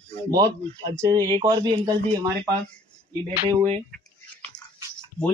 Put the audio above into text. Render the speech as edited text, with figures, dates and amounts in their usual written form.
बहुत अच्छे। एक और भी अंकल जी हमारे पास ये बैठे हुए।